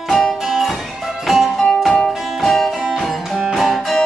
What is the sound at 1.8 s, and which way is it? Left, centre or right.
Music, centre.